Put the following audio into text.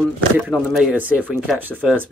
Tipping on the meter, see if we can catch the first